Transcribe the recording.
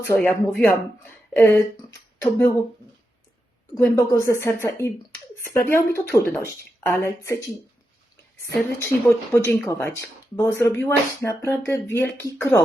Co ja mówiłam, to było głęboko ze serca i sprawiało mi to trudność, ale chcę Ci serdecznie podziękować, bo zrobiłaś naprawdę wielki krok.